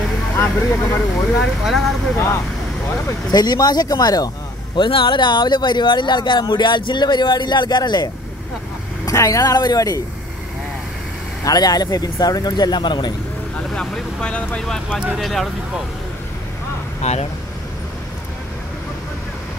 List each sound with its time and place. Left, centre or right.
0.4 s speech: left
1.6 s speech: centre
2.1 s speech: left
3.3 s speech: left
4.7 s speech: left
9.0 s speech: left
11.4 s speech: left
13.7 s speech: centre